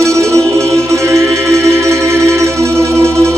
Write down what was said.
Помилуй.